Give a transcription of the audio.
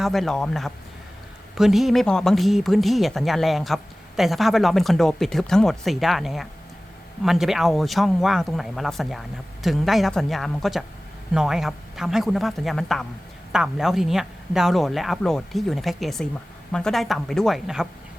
พแวดล้อมนะครับ พื้นที่ไม่พอบางทีพื้นที่สัญญาณแรงครับ แต่สภาพแวดล้อมเป็นคอนโดปิดทึบทั้งหมด 4 ด้านเนี่ย มันจะไปเอาช่องว่างตรงไหนมารับสัญญาณนะครับ ถึงได้รับสัญญาณมันก็จะน้อยครับทำให้คุณภาพสัญญาณมันต่ำต่ำแล้วทีนี้ดาวน์โหลดและอัปโหลดที่อยู่ในแพ็กเกจซิมมันก็ได้ต่ำไปด้วยนะครับ